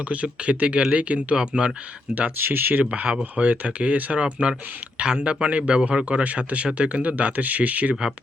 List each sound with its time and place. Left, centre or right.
0.1 s speech: right
2.4 s speech: right
2.9 s speech: right